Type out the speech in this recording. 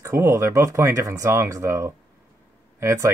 Cool, they're both playing different songs though. And it's like